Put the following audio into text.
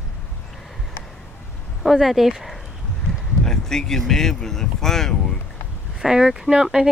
What was that, Dave? I think it may have been a firework. Firework? No, I think.